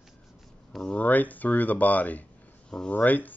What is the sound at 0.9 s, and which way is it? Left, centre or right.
Speech, left.